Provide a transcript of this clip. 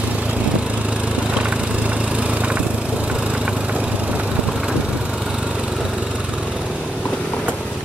(no speech)